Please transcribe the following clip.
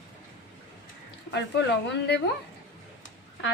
অল্প লবণ দেব।